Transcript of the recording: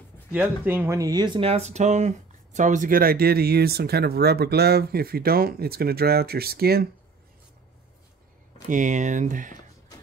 The other thing, when you're using acetone, it's always a good idea to use some kind of rubber glove. If you don't, it's going to dry out your skin. And